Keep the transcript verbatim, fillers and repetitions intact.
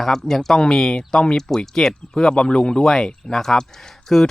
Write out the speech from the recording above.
นะครับยังต้องมีต้องมีปุ๋ยเกล็ดเพื่อบำรุงด้วยนะครับ คือ